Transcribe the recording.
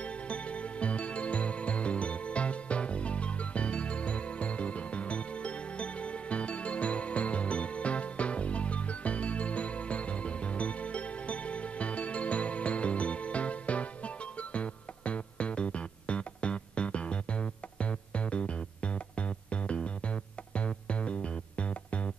(no speech)